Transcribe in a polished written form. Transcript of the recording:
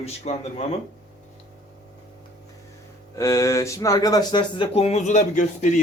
Işıklandırmamı. Şimdi arkadaşlar size kumumuzu da bir göstereyim.